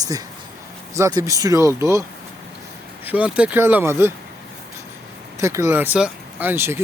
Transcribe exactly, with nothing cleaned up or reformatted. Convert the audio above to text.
Zaten bir süre oldu o. Şu an tekrarlamadı. Tekrarlarsa aynı şekilde.